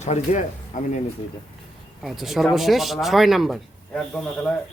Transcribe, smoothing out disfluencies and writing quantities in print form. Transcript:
ছাড়ি দিয়ে আমি নিয়ে নিচ্ছি এটা। আচ্ছা, সর্বশেষ 6 নাম্বার। একদম।